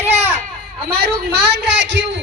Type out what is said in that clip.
અમારું માન રાખ્યું.